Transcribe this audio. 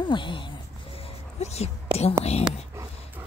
What are you doing?